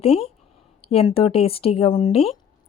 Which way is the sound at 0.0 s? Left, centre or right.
Left.